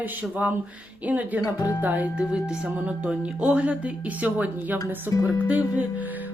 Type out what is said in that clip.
Що вам іноді набридає дивитися монотонні огляди, і сьогодні я внесу корективи.